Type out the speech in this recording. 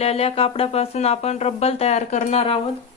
कापडापासून आपण रब्बल तयार करणार आहोत.